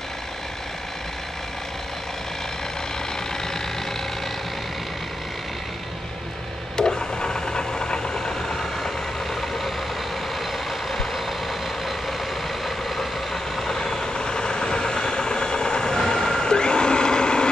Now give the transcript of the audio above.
(no speech)